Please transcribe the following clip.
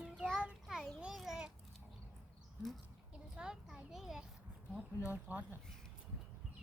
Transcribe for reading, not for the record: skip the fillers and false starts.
ซอสใส่นี่เลย กินซอสใส่นี่เลย ซอสไปเลยซอสอ่ะ